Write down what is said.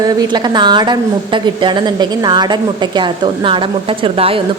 വീട്ടിലൊക്കെ നാടൻ മുട്ട കിട്ടുകയാണെന്നുണ്ടെങ്കിൽ നാടൻ മുട്ടയ്ക്കകത്ത് നാടൻ മുട്ട ചെറുതായി ഒന്ന്